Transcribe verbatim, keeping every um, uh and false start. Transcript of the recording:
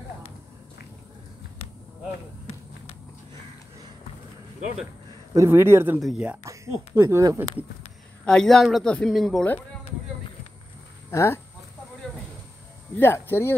ഒരു വീഡിയോ എടുത്തോണ്ടിരിക്കുക ഇതിനെ പറ്റി. ആ, ഇതാണ് ഇവിടുത്തെ സ്വിമ്മിങ് പൂള്. ഏ ഇല്ല, ചെറിയ.